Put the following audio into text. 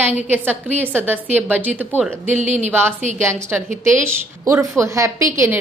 gang के सक्रिय सदस्य बजीतपुर दिल्ली निवासी गैंगस्टर हितेश उर्फ हैप्पी के